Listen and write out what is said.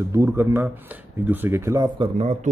दूर करना, एक दूसरे के खिलाफ करना। तो।